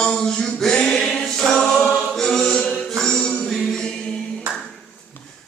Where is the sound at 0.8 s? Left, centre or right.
Centre.